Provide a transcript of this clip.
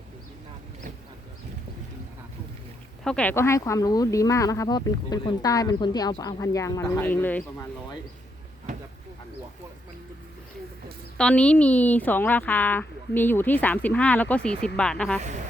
เถ้าแก่ก็ให้ความรู้ดีมากนะคะ เพราะว่าเป็นคนใต้เป็นคนที่เอาพันยางมาลงเองเลย ประมาณ100 อาจจะพวกหัวพวกมัน ตอนนี้มีสองราคา มีอยู่ที่35แล้วก็40บาทนะคะ